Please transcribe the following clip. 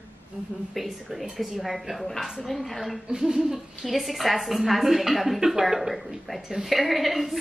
Basically, because you hire people. Passive income. Key to success is passive income. Read the 4-Hour Work Week by Tim Ferriss.